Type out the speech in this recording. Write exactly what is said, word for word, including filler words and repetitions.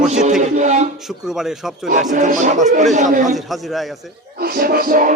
মসজিদ থেকে শুক্রবারে সব চলে আসছে, জুম্মার নামাজ পড়ে সব হাজির হাজির হয়ে গেছে।